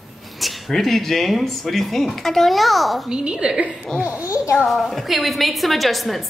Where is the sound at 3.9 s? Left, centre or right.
Right.